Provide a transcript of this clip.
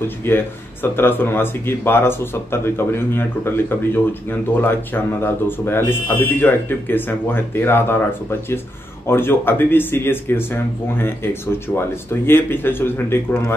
हो चुकी है 1789 की, 1270 रिकवरी हुई है। टोटल रिकवरी जो हो चुकी है 2,96,242। अभी भी जो एक्टिव केस हैं वो है 13,825 और जो अभी भी सीरियस केस हैं वो हैं 144। तो ये पिछले 24 घंटे कोरोना।